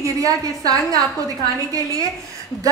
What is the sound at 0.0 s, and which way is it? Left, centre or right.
Speech, right.